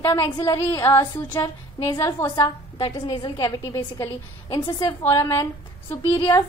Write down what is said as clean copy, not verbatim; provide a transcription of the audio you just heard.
Intermaxillary suture, nasal fossa, that is nasal cavity basically, incisive foramen, superior